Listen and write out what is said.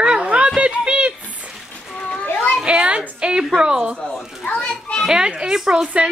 Hobbit feets. Aunt April. Aunt April sends.